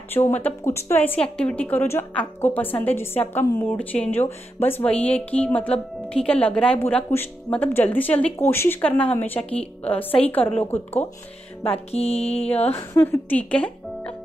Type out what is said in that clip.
नाचो, मतलब कुछ तो ऐसी एक्टिविटी करो जो आपको पसंद है, जिससे आपका मूड चेंज हो। बस वही है कि मतलब ठीक है लग रहा है बुरा कुछ, मतलब जल्दी से जल्दी कोशिश करना हमेशा कि सही कर लो खुद को। बाकी ठीक है।